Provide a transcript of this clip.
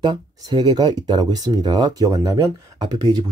있다? 세 개가 있다라고 했습니다. 기억 안 나면 앞에 페이지.